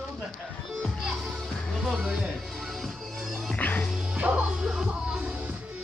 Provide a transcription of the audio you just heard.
No dobra, jedź.